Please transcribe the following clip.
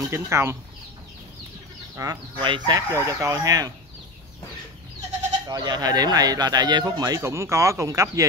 90. Đó, quay sát vô cho coi ha. Rồi giờ thời điểm này là trại dê Phước Mỹ cũng có cung cấp dê.